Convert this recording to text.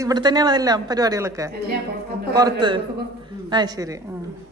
ഇവിടെ തന്നെയാണ് അതെല്ലാം പരിപാടികളൊക്കെ പുറത്ത്. ആ ശരി.